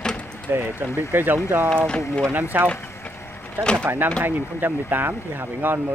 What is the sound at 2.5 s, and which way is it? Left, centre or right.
Speech, right.